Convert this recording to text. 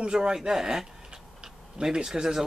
All right there. Maybe it's because there's a